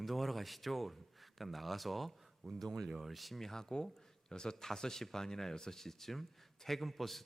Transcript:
운동하러 가시죠. 그러니까 나가서 운동을 열심히 하고 5시 반이나 6시쯤 퇴근 버스.